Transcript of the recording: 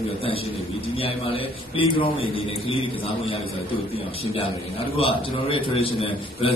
ပြီးတော့သန့်ရှင်းနေပြီ။ဒီနေရာမှာလည်း playground တွေအနေနဲ့ကလေးတွေကစားခွင့်ရပြီဆိုတော့သူ့ကိုသိအောင်ရှင်းပြခဲ့တယ်။နောက်တစ်ခုကကျွန်တော်တို့ရဲ့ traditional